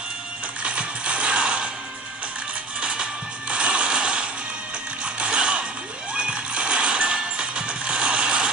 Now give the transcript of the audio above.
(no speech)